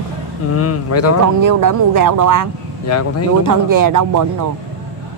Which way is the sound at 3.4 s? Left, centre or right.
Right.